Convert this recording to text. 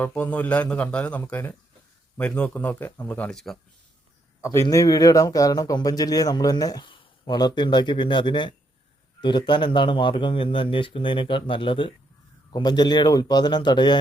കുഴപ്പമൊന്നുമില്ല എന്ന് കണ്ടാൽ നമുക്കതിന് മരുന്ന് വെക്കുന്നതൊക്കെ നമ്മൾ കാണിക്കാം. അപ്പോൾ ഇന്ന് ഈ വീഡിയോ ഇടാൻ കാരണം കൊമ്പൻചെല്ലിയെ നമ്മൾ തന്നെ വളർത്തിയുണ്ടാക്കി പിന്നെ അതിനെ തുരത്താൻ എന്താണ് മാർഗം എന്ന് അന്വേഷിക്കുന്നതിനേക്കാൾ നല്ലത് കൊമ്പൻചെല്ലിയുടെ ഉൽപ്പാദനം തടയുക.